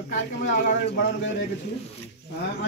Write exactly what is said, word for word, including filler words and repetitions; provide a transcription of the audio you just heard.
कार्यक्रमलाई अगाडि बढाउन गइरहेको छु।